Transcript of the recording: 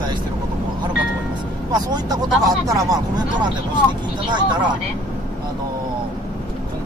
していることもあるかと思います。まあ、そういったことがあったら、まあ、コメント欄でご指摘いただいたら、今